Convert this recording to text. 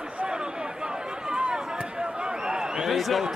There you go.